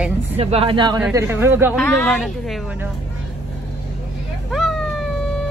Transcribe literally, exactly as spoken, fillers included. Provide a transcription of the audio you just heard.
Nabahan na ako ng telepono. Huwag ako binabahan ng telepono.